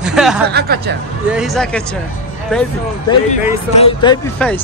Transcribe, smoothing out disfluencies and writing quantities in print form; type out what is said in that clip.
Akachan. Yeah, he's Akachan. Baby, baby, baby face.